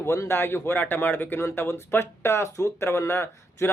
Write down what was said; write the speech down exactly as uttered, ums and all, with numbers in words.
ಒಂದಾಗಿ ಹೋರಾಟ ಮಾಡಬೇಕು ಎನ್ನುವಂಥ ಒಂದು ಸ್ಪಷ್ಟ ಸೂತ್ರವನ್ನ. ಚುನಾವಣಾ.